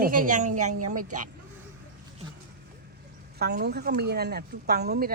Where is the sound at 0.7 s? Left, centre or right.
Right.